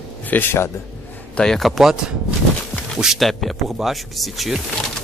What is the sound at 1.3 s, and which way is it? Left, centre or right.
Speech, centre.